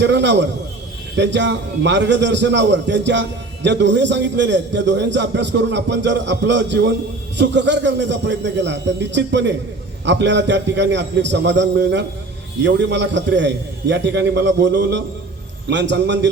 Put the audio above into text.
चरणावर, त्यांच्या मार्गदर्शनावर, त्यांच्या ज्या दोहे सांगितलेले आहेत त्या दोह्यांचा अभ्यास करून आपण जर आपलं जीवन सुखकर करण्याचा प्रयत्न केला तर निश्चितपणे आपल्याला त्या ठिकाणी आत्मिक समाधान मिळणार, एवढी मला खात्री आहे. या ठिकाणी मला बोलवलं, मान सन्मान दिला.